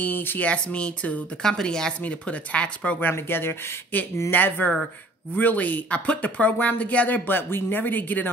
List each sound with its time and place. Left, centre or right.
0.0 s speech: left
0.5 s speech: centre
3.1 s speech: left